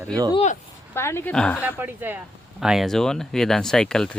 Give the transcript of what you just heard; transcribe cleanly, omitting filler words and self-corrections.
જો. બહાર નીકળી પગલા પડી જાય. અહીંયા જુઓ ને, વેદાંત સાયકલ.